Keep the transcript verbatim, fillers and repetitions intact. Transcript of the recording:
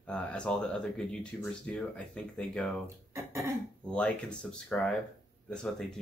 uh, as all the other good YouTubers do. I think they go like and subscribe. That's what they do.